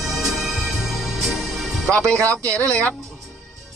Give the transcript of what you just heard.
ก็เป็นคาราโอเกะได้เลยครับ